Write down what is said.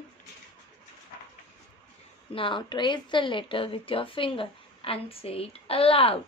Now trace the letter with your finger and say it aloud.